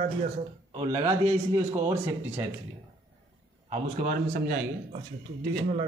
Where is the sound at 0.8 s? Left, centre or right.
Right.